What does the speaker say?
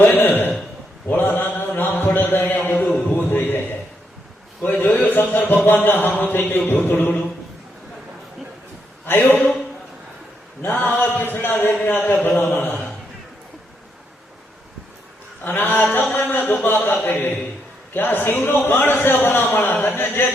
હોય ને, ભોળાનાથનું નામ પડે તો અહીંયા બધું ઊભું થઈ જાય. કોઈ જોયું શંકર ભગવાનના સામું થઈ ગયું ભૂતળું? આવ્યું ના આવે? પીછડા વેગ નાખે ભલામણા. અને આ સમયમાં ધુબાકા કરી કે આ શિવનો ગણ છે ભલામણા, તને જે.